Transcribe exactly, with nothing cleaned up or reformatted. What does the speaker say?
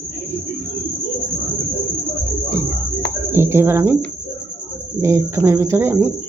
এইটা এবার আমি ব্রেড ক্রামের ভিতরে আমি।